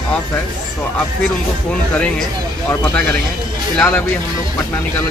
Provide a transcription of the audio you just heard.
Of है, तो आप फिर उनको फ़ोन करेंगे और पता करेंगे। फ़िलहाल अभी हम लोग पटना निकल।